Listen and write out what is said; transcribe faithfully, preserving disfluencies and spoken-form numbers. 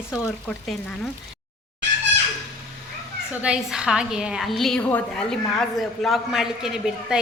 Over ಕೊಡ್ತೇನೆ ನಾನು. So guys, ಹಾಗೆ ಅಲ್ಲಿ ಹೋದೆ. ಅಲ್ಲಿ ಮಾಸ್ ವ್ಲಾಗ್ ಮಾಡಲಿಕ್ಕೇ ಬಿಡ್ತಾ.